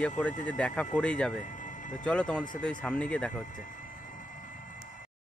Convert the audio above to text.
ইয়ে করেছে যে দেখা করেই যাবে। তো চলো তোমাদের সাথে ওই সামনে গিয়ে দেখা হচ্ছে।